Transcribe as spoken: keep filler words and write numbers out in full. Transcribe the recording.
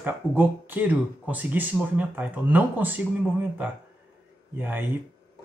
Ugokeru, conseguir se movimentar. Então, não consigo me movimentar. E aí,